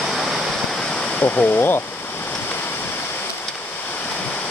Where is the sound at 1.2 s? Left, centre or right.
Left.